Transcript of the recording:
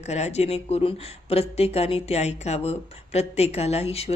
करा, जेणेकरून प्रत्येकाने ते ऐकावं, प्रत्येकाला ईश्वर.